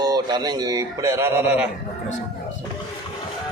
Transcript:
Turning ఇప్పుడే రా రా రా, రా.